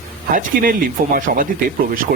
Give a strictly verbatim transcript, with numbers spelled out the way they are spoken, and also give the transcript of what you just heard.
হজকিনের lymphoma সমাধিতে প্রবেশ।